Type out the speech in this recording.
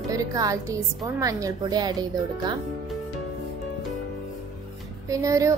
ഒരു 1/4 ടീസ്പൂൺ മഞ്ഞൾപ്പൊടി ആഡ് ചെയ്ത് കൊടുക്കാം. പിന്നെ ഒരു